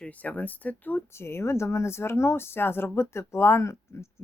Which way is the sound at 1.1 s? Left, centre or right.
Left.